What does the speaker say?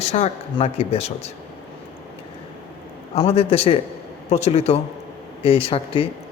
শাক নাকি ভেষজ? আমাদের দেশে প্রচলিত এই শাকটি।